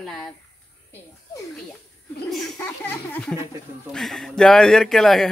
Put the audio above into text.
La pía. Ya va a decir que la